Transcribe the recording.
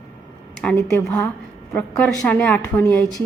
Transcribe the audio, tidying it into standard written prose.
आणि तेव्हा प्रकर्षाने आठवण यायची.